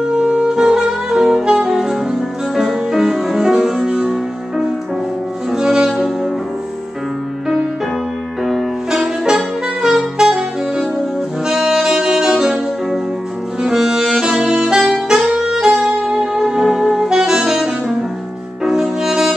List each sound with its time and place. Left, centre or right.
0.2 s saxophone: centre
2.5 s music: centre
5.6 s music: centre
8.9 s saxophone: centre
11.4 s saxophone: centre
15.7 s music: centre
16.4 s saxophone: centre
18.6 s music: centre